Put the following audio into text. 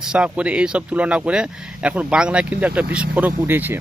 শাহ করে এইসব তুলনা করে এখন বাংলায় কিন্তু একটা বিস্ফোরক উঠেছে।